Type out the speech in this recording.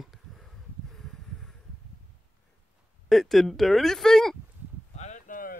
It didn't do anything. I don't know.